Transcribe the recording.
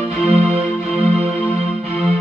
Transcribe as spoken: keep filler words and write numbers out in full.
(no speech)